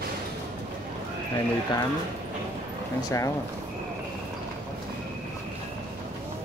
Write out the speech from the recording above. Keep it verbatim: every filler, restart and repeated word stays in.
hai mươi tám tháng sáu.